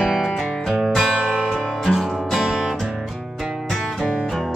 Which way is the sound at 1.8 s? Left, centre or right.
Centre.